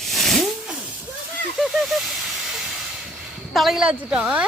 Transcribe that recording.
தலையில வச்சுட்டோம்.